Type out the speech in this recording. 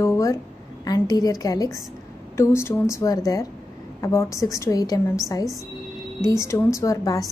Lower anterior calyx, two stones were there, about 6 to 8 mm size. These stones were